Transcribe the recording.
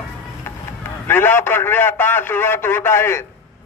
लिलाव प्रक्रिया आता सुरुवात होत आहे.